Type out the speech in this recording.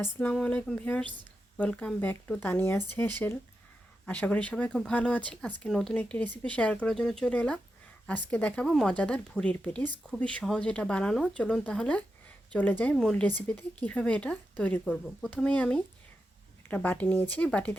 আসসালামু আলাইকুম viewers, welcome back to Tania's Hesel. আশা করি সবাই খুব ভালো আছেন। আজকে নতুন একটি রেসিপি শেয়ার করার জন্য চলে এলাম। আজকে দেখাবো মজাদার ভুঁড়ির পেটিস। খুবই সহজ এটা বানানো। চলুন তাহলে চলে যাই মূল রেসিপিতে, কীভাবে এটা তৈরি করব। প্রথমেই আমি একটা বাটি নিয়েছি। বাটিতে